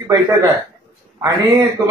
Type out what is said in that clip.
बैठक आहे आणि.